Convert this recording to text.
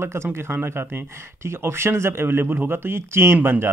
अलग किस्म के खाना खाते हैं, ठीक है। ऑप्शन जब अवेलेबल होगा तो ये चेन बन जाता।